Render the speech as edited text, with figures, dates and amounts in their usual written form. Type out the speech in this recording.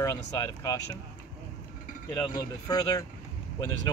On the side of caution. Get out a little bit further. When there's no